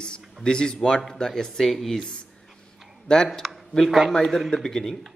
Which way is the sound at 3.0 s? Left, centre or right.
Centre.